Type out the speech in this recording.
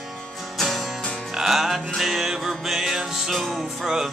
I'd never been so frustrated.